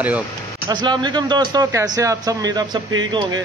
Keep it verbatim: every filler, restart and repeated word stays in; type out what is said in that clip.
अस्सलाम वालेकुम दोस्तों, कैसे आप सब? उम्मीद आप सब ठीक होंगे।